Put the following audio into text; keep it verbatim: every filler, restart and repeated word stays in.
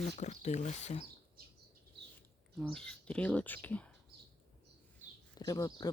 Накрутилася. Ось стрілочки. Треба.